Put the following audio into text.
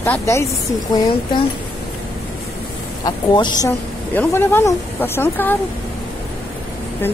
Tá 10,50 a coxa. Eu não vou levar não, tô achando caro.